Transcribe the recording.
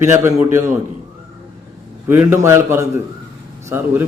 പിന്നെ ആ പെൺകുട്ടിയൊന്ന് നോക്കി. വീണ്ടും അയാൾ പറഞ്ഞത്, സാർ ഒരു